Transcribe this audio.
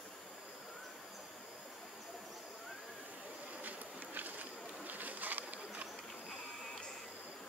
(no speech)